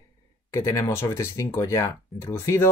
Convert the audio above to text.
Que tenemos Office 365 ya introducido.